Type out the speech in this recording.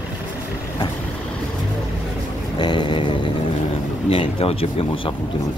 Niente, oggi abbiamo saputo.